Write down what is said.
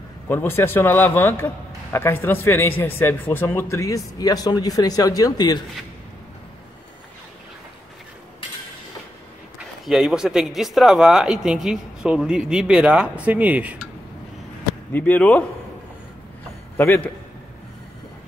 Quando você aciona a alavanca, a caixa de transferência recebe força motriz e aciona o diferencial dianteiro. E aí você tem que destravar e tem que liberar o semi-eixo. Liberou. Tá vendo?